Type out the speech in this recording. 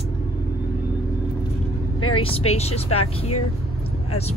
Very spacious back here as